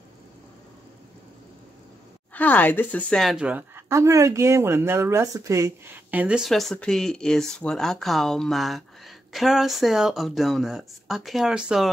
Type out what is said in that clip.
Hi, this is Sandra. I'm here again with another recipe, and this recipe is what I call my carousel of donuts, a carousel.